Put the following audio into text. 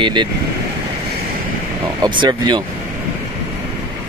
Gilid. Oh, observe nyo.